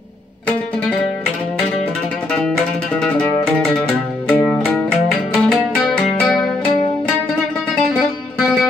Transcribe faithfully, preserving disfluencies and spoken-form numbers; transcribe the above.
(no speech)